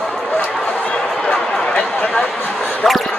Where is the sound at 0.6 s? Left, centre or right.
Left.